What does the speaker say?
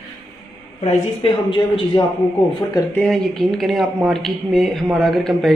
Prices पे हम जो है वो चीज़ें आप लोगों को ऑफर करते हैं। यकीन करें आप मार्केट में हमारा अगर कंपेयर।